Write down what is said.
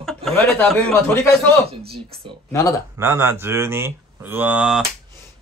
取られた分は取り返そう。 G クソ。 7だ。 7、12。うわー。